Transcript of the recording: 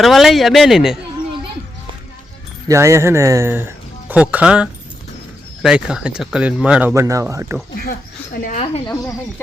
કરવા લઈ જા બેનીને. જે અહીંયા હે ને ખોખા રાખ્યા હે ચકલી માળો બનાવવા હતો. અને આ હે ને હમણાં હે ને.